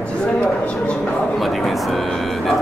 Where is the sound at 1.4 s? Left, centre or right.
Centre.